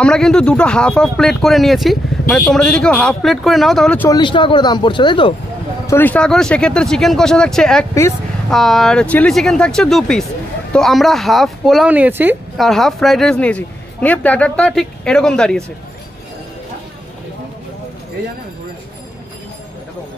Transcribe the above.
আমরা কিন্তু দুটো half half plate করে নিয়েছি, মানে তোমরা যদি কেউ হাফ প্লেট করে নাও তাহলে 40 টাকা করে দাম পড়ছে, তাই তো? 40 টাকা করে। সেক্ষেত্রে চিকেন কষা থাকছে 1 পিস আর চিলি চিকেন থাকছে 2 পিস। তো আমরা হাফ পোলাও নিয়েছি আর half fried rice নিয়েছি, নিয়ে প্ল্যাটারটা ঠিক এরকম দাঁড়িয়েছে।